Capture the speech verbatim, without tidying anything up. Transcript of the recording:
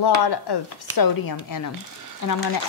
Lot of sodium in them. And I'm gonna